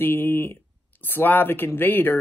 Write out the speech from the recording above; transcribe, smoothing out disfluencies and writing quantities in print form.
the Slavic invaders.